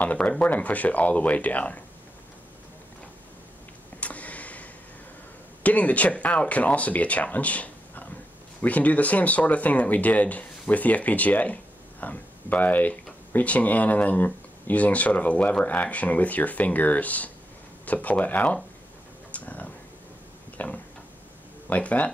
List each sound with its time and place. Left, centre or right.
0.0 s speech: centre
4.0 s a sound: centre
5.6 s speech: centre
19.3 s a sound: centre
20.5 s tick-tock: centre
21.6 s speech: centre